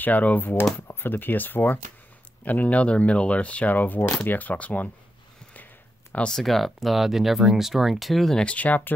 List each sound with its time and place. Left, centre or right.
0.0 s speech: left
6.3 s speech: centre
8.5 s speech: left